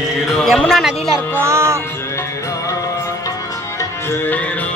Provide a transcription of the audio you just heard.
யமுனா நதியில் இருக்கோம்.